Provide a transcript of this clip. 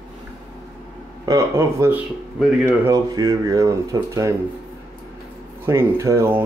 Well, hope this video helps you if you're having a tough time cleaning tile.